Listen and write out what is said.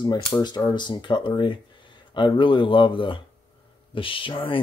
This is my first Artisan Cutlery. I really love the shine.